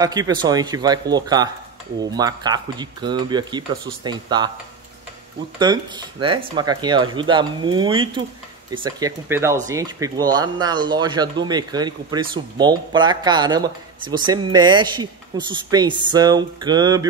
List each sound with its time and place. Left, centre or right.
0.0 s speech: centre
5.6 s speech: centre